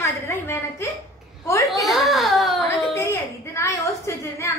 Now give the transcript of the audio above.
மாதிரி தான் இவன் எனக்கு கொழுக்கட்டை. உனக்கு தெரியாது, இது நான் யோசிச்சு வச்சிருந்தேன்.